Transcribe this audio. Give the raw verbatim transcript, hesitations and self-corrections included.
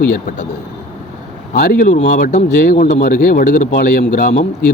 ஏற்பட்டது. அரியலூர் மாவட்டம் ஜெயங்கொண்டம் அருகே வடுகர்பாளையம் கிராமம்.